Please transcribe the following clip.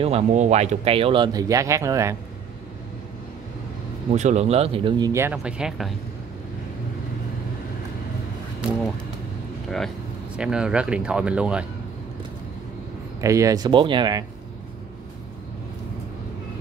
Nếu mà mua vài chục cây đổ lên thì giá khác nữa các bạn. Mua số lượng lớn thì đương nhiên giá nó phải khác rồi. Mua trời ơi, xem nó rớt cái điện thoại mình luôn rồi. Cây số 4 nha các bạn.